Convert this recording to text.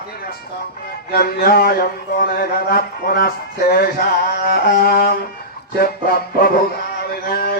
న్యాయంతో పునస్థేషాం చిత్రప్రభుగావినే.